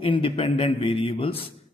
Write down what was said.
Independent variables.